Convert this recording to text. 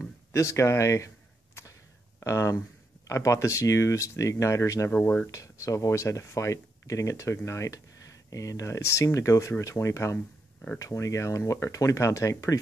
This guy, I bought this used. The igniters never worked, so I've always had to fight getting it to ignite. And it seemed to go through a 20-pound or 20-gallon or 20-pound tank pretty